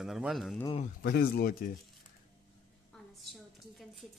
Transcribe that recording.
Нормально? Ну, повезло тебе. А у нас еще вот такие конфетки.